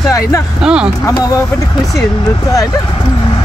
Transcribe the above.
होइन, आमा बाबा पनि खुसी हुनुहुन्छ होइन।